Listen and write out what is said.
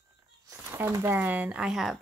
And then I have